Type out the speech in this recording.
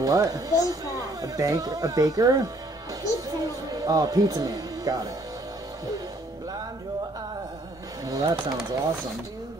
What? Baker. A banker? A baker? Pizza man. Oh, pizza man. Got it. Well, that sounds awesome.